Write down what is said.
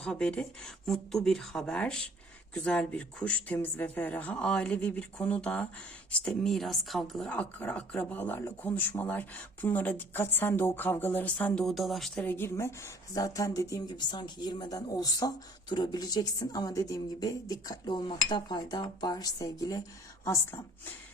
Haberi mutlu bir haber. Güzel bir kuş, temiz ve feraha. Ailevi bir konuda işte miras kavgaları, akrabalarla konuşmalar. Bunlara dikkat. Sen de o kavgalara, sen de o dalaşlara girme. Zaten dediğim gibi sanki girmeden olsa durabileceksin. Ama dediğim gibi dikkatli olmakta fayda var sevgili aslan.